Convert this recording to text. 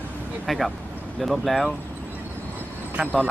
ให้กับเรือรบแล้ว ขั้นตอน